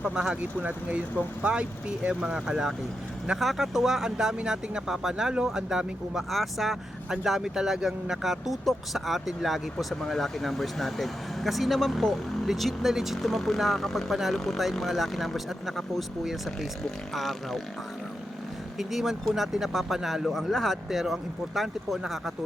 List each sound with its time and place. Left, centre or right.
0.0 s speech: centre
0.6 s speech: right; by 6.2 s centre
6.3 s speech: centre
9.7 s speech: centre
18.8 s speech: centre